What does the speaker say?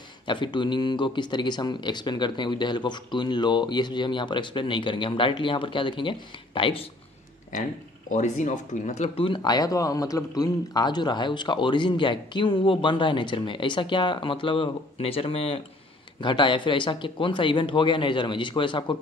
या फिर ट्विनिंग को किस तरीके से हम एक्सप्लेन करते हैं with the help of twin law, ये सब चीज़ें हम यहाँ पर एक्सप्लेन नहीं करेंगे। हम डायरेक्टली यहाँ पर क्या देखेंगे, types and origin of twin. मतलब ट्विन आया तो मतलब ट्विन आ जो रहा है उसका ओरिजिन क्या है, क्यों वो बन रहा है नेचर में, ऐसा क्या मतलब नेचर में घटा या फिर ऐसा कि कौन सा इवेंट हो गया नेचर में जिसकी वजह से आपको।